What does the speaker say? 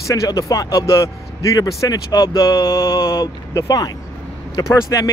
Percentage of the fine of the you get a percentage of the fine. The person that made